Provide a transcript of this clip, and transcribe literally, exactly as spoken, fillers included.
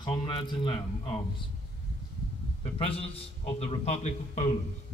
Comrades in Arms, the Presidents of the Republic of Poland.